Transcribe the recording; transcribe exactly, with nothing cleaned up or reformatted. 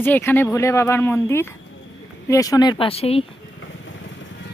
যে এখানে ভোলে বাবার মন্দির, রেশনের পাশেই।